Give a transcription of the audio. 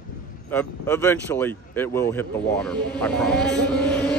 Eventually, it will hit the water, I promise.